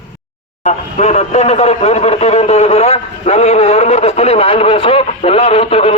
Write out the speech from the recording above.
ಇವತ್ತು 18ನೇ ತಾರೀಕು ನೀರು ಬಿಡ್ತೀವಿ ಅಂತ ಹೇಳಿದಿರ. ನಮಗೆ ಇನ್ನು 2-3 ದಿವಸದಲ್ಲಿ ಹ್ಯಾಂಡ್ ಬಿಲ್ಸು ಎಲ್ಲ ರೈತರಿಗೂ.